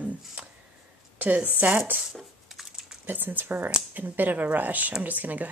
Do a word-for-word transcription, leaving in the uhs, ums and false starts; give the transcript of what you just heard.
To set, but since we're in a bit of a rush, I'm just gonna go